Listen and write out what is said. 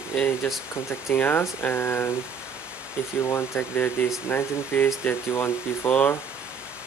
Just contacting us, and if you want take this 19 piece that you want before.